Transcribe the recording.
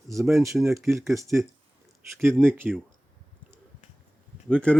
Зменшення кількості шкідників.